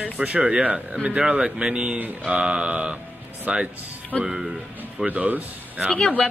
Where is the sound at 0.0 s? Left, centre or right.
Centre.